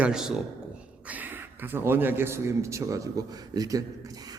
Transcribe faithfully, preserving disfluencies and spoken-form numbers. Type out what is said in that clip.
할 수 없고 그냥 가서 언약의 속에 미쳐가지고 이렇게 그냥.